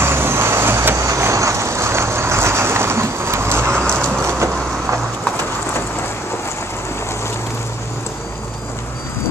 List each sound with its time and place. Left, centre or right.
0.0 s vehicle: right
0.9 s vehicle: right
3.8 s train: centre
4.2 s vehicle: right